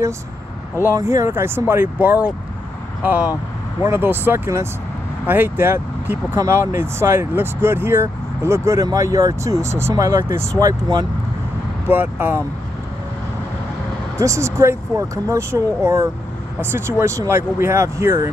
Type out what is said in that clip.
Along here, look like somebody borrowed one of those succulents. I hate that. People come out and they decide it looks good here, it looked good in my yard too. So somebody like they swiped one. But this is great for a commercial or a situation like what we have here.